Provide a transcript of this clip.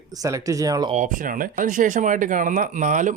Select ചെയ്യാനുള്ള ഓപ്ഷനാണ്. അതിനുശേഷമായിട്ട് കാണുന്ന നാല്